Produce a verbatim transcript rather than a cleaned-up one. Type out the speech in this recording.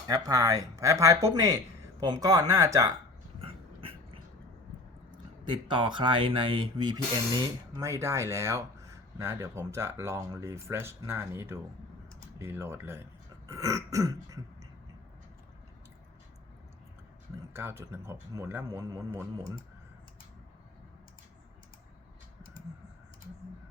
Apply Apply ปุ๊บนี่ ผมก็น่าจะ ติดต่อใครใน VPN นี้ไม่ได้แล้วนะ เดี๋ยวผมจะลอง refresh หน้านี้ดู reload เลย หนึ่งเก้าจุดหนึ่งหก หมุนแล้วหมุนหมุนหมุนหมุน